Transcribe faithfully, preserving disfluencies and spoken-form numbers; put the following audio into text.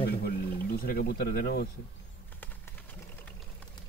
बिल्कुल दूसरे कबूतर थे ना उससे।